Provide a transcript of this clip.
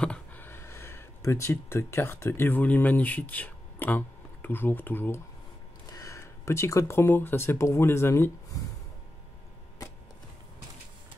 Petite carte Evoli magnifique. Hein, toujours, toujours. Petit code promo, ça c'est pour vous les amis.